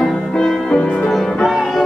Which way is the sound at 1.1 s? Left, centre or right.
Centre.